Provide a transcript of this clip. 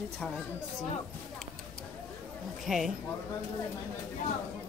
Time and see. Okay.